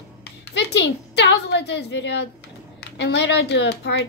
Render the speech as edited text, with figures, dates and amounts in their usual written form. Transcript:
15,000 likes this video, and later I'll do a part